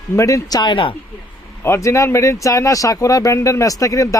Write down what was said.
Made in China, original made in China Sakura ব্র্যান্ডের মেস্তা cream.